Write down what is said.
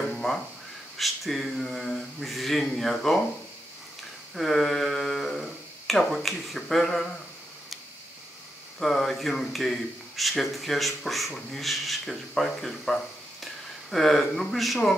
Στην Μυτιλήνη εδώ, και από εκεί και πέρα θα γίνουν και οι σχετικές προσφωνήσεις κλπ. Κλπ. Νομίζω.